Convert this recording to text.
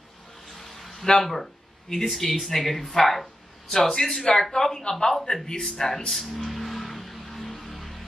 number. In this case, negative 5. So since we are talking about the distance,